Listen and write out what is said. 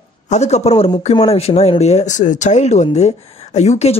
அதுக்கப்புறம் ஒரு முக்கியமான விஷயம்னா, என்னுடைய சைல்டு வந்து யூகேஜி.